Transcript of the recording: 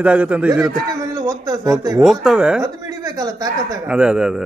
ಇದಾಗುತ್ತೆ ಅಂತ ಇದಿರುತ್ತೆ. ಹೋಗ್ತವೆ. ಹೋಗ್ತವೆ. ಅದು ಮಿಡಿಬೇಕಲ್ಲ ತಾಕತ್ತಾಗ. ಅದೇ ಅದೇ ಅದೇ.